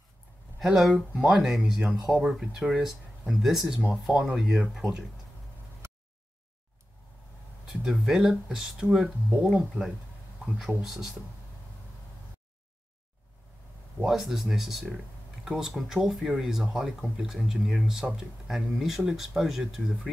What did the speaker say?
Hello, my name is Jan Gabriel Pretorius and this is my final year project. To develop a Stewart ball-on-plate control system. Why is this necessary? Because control theory is a highly complex engineering subject and initial exposure to the free